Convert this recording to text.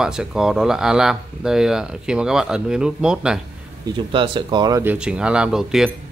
Bạn sẽ có đó là alarm. Đây, khi mà các bạn ấn cái nút mode này thì chúng ta sẽ có là điều chỉnh alarm đầu tiên.